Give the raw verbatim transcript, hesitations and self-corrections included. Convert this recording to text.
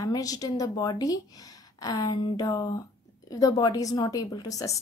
Damaged in the body and uh, the body is not able to sustain.